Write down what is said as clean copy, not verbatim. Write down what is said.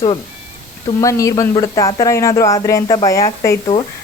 ತುಂಬ ನೀರು ಬಂದ್ಬಿಡುತ್ತೆ, ಆ ಥರ ಏನಾದರೂ ಆದರೆ ಅಂತ ಭಯ ಆಗ್ತಾಯಿತ್ತು.